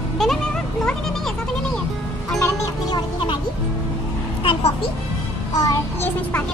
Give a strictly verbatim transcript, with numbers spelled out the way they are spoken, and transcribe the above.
Dinner में north Indian नहीं है, साउथ इंडियन नहीं है। और मैडम ने अपने लिए ऑर्डर की है Maggi and coffee और ये इसमें छुपा के।